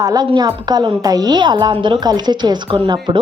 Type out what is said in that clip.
చాలా జ్ఞాపకాలు ఉంటాయి అలా అందరూ కలిసి చేసుకున్నప్పుడు.